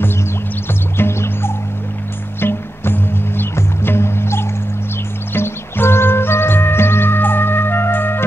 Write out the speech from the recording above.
(no speech)